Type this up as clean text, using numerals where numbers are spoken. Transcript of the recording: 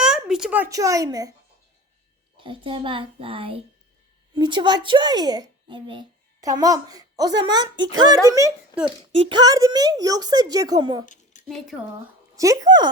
Michy Batshuayi mi? Tete Baklay. Michy Batshuayi. Evet. Tamam. O zaman Icardi mi? Dur. Icardi mi yoksa Dzeko mu? Meto. Dzeko.